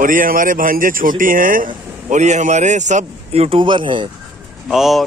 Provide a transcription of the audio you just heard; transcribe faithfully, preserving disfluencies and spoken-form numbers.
और ये हमारे भांजे छोटी हैं और ये हमारे सब यूट्यूबर हैं। और।